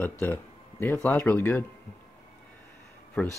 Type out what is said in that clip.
But yeah, it flies really good for the